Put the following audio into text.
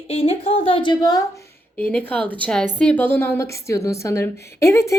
Ne kaldı acaba? Ne kaldı Chelsea? Balon almak istiyordun sanırım. Evet.